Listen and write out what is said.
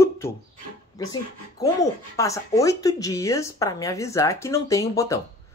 Puto. Assim, como passa 8 dias para me avisar que não tem um botão?